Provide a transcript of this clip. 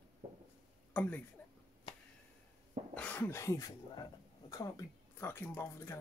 I'm leaving it. I'm leaving that. I can't be fucking bothered to go.